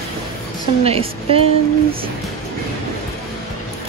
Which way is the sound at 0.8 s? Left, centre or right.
Centre.